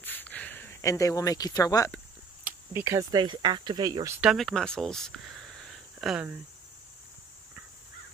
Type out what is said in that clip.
And they will make you throw up because they activate your stomach muscles.